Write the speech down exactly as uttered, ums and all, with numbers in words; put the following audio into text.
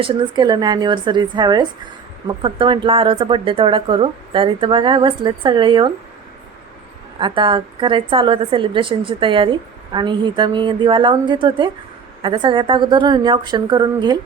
सेलिब्रेशनच केलं नाही ॲनिव्हर्सरीच ह्यावेळेस. मग फक्त म्हटलं आरवचा बड्डे तेवढा करू. तर इथं बघा बसलेत सगळे येऊन. आता करायचं चालू आहे आता सेलिब्रेशनची तयारी. आणि ही तर मी दिवा लावून घेत होते. आता सगळ्यात अगोदर रोहिणी औक्षण करून घेईल.